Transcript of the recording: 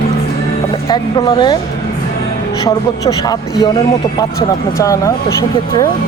আপনি $1 সর্বোচ্চ 7 ইয়নের মতো পাচ্ছেন আপনি চায়না। তো সেক্ষেত্রে